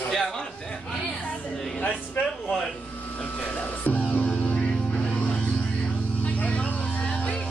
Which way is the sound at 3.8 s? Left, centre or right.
Left.